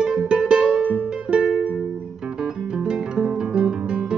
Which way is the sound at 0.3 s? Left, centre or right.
Centre.